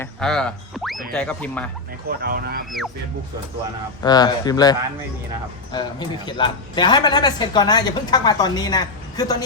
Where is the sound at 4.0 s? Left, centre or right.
Centre.